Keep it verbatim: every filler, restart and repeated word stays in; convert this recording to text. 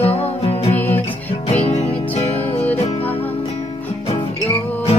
Your midst, bring me to the palm of your.